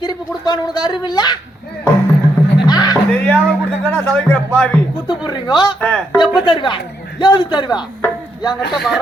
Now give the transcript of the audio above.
திருப்பி கொடுப்பான்னு உனக்கு அறிவு இல்ல? தெரியாம கொடுத்துட்டா சவைக்கிற பாவி. குத்து போடுறீங்க. எப்ப தருவேன், ஏது தருவேன்? என்கிட்ட.